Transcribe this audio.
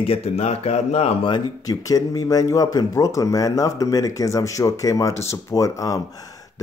Get the knockout? Nah, man. You kidding me, man? You up in Brooklyn, man. Enough Dominicans, I'm sure, came out to support.